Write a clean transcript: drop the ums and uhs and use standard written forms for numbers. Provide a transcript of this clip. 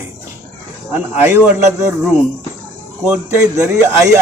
आणि आई वडिलाचं ऋण कोणत्याही जरी आई.